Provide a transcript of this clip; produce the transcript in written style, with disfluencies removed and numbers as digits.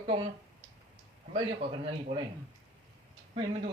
Tong. Bali ko karena ni boleh. Mei, madu.